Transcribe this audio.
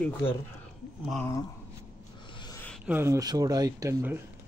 Sugar, மா, பாருங்க soda ஐட்டங்கள்.